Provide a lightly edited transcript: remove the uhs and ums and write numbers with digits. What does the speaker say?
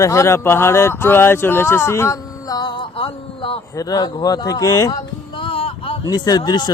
হেরা পাহাড়ের চূড়ায় চলে এসেছি। হেরা গুহা থেকে নিচের দৃশ্য।